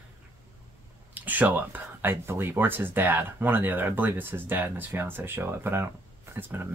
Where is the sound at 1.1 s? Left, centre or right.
Right.